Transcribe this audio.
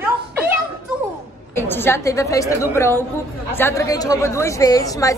Meu pinto! Gente, já teve a festa do branco, já troquei de roupa duas vezes, mas